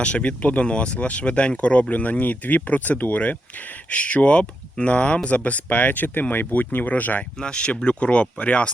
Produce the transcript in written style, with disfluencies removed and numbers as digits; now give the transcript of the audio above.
Наша відплодоносила, швиденько роблю на ній дві процедури, щоб нам забезпечити майбутній врожай. У нас ще блюкроп рясно.